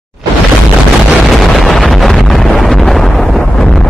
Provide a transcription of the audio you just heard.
(no speech)